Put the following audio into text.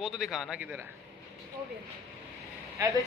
वो तो दिखाना किधर है। वो भी।